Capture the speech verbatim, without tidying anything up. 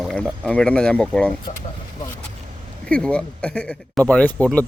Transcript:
വേണ്ട, ആ വിടണ്ട, ഞാൻ പൊക്കോളാം. പഴയ സ്പോട്ടിൽ.